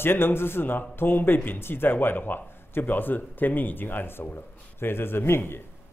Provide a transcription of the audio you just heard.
贤能之士呢，通通被摒弃在外的话，就表示天命已经暗收了，所以这是命也。